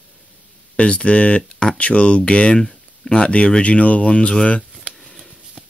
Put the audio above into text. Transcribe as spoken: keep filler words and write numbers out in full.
as the actual game, like the original ones were.